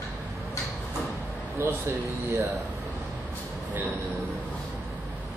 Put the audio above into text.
No se veía el.